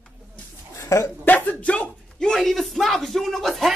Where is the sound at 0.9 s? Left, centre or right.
Left.